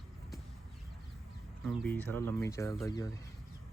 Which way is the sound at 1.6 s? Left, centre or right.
Centre.